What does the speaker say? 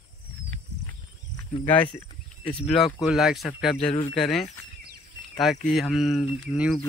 Guys इस blog को like subscribe ज़रूर करें ताकि हम न्यू।